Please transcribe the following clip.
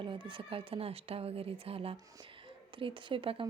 होता. सकाळचा नाश्ता वगैरे झाला. तर इथं स्वयंपाका.